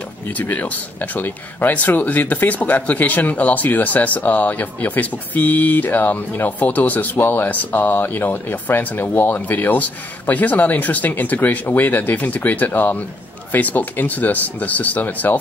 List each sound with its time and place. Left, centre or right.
0.3 s speech: left